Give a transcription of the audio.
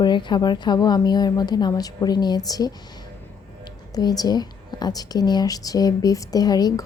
খাবার খাবো। আমিও এর মধ্যে নামাজ পড়ে নিয়েছি। তো এই যে আজকে নিয়ে আসছে বিফ তেহারি।